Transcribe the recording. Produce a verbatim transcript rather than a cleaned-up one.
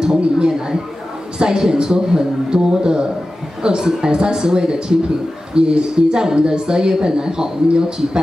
从里面来筛选出很多的二十哎三十位的精品，也也在我们的十二月份来哈，我们有举办。